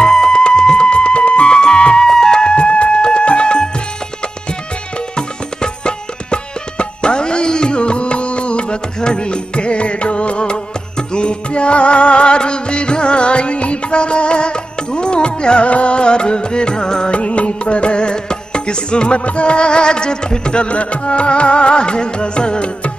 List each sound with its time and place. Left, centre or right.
0.0 s music: centre
2.0 s music: centre
5.1 s music: left
17.1 s music: left